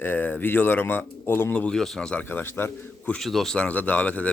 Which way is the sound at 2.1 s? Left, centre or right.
Left.